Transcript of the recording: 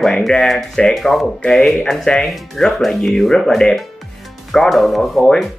Bạn ra sẽ có một cái ánh sáng rất là dịu, rất là đẹp, có độ nổi khối.